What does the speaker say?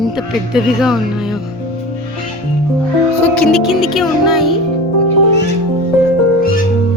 ఎంత పెద్దవిగా ఉన్నాయో. సో కింది కిందికే ఉన్నాయి.